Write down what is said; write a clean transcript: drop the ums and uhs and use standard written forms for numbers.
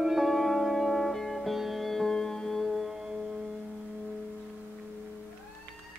(no speech)